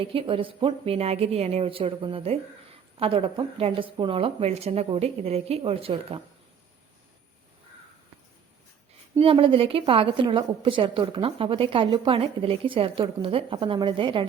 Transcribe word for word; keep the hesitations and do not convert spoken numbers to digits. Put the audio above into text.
ഒരു സ്പൂൺ വിനാഗിരിയാണ് ഒഴിച്ചു കൊടുക്കുന്നത്. അതോടൊപ്പം രണ്ട് സ്പൂണോളം വെളിച്ചെണ്ണ കൂടി ഇതിലേക്ക് ഒഴിച്ചു കൊടുക്കാം. ഇനി നമ്മളിതിലേക്ക് പാകത്തിനുള്ള ഉപ്പ് ചേർത്ത് കൊടുക്കണം. അപ്പോൾ ഇതേ കല്ലുപ്പാണ് ഇതിലേക്ക് ചേർത്ത് കൊടുക്കുന്നത്. അപ്പോൾ നമ്മളിത് രണ്ട്